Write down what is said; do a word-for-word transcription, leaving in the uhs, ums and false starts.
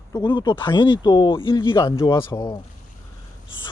또 그리고 또 당연히 또 일기가 안 좋아서.